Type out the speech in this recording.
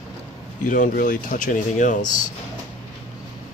You don't really touch anything else.